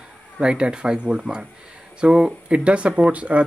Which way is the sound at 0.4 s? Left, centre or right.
Centre.